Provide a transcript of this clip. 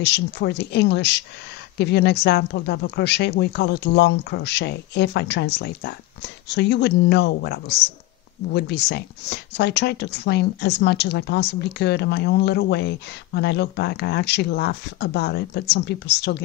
For the English, give you an example, double crochet, we call it long crochet, if I translate that. So you would know what I would be saying. So I tried to explain as much as I possibly could in my own little way. When I look back, I actually laugh about it, but some people still get